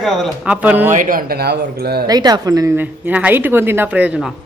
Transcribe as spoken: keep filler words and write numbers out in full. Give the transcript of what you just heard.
Of பண்ணு. White வந்துட்டேன், ஞாபகம் இருக்குல்ல? லைட் ஆஃப் பண்ணு. நீ என் ஹைட்டுக்கு வந்து என்ன பிரயோஜனம்?